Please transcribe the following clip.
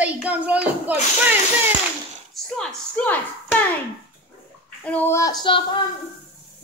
Your guns loaded, you can go bang, bang, slice, slice, bang, and all that stuff.